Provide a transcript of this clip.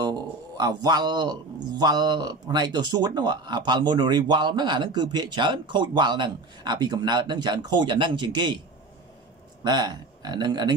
អាវ៉ាល់ផ្នែកទៅសួតនោះ អា pulmonary valve ហ្នឹង អាហ្នឹងគឺភាគច្រើនខូចវ៉ាល់ហ្នឹង អាពីកំណើតហ្នឹងច្រើនខូចអាហ្នឹងជាងគេ បាទ អាហ្នឹង។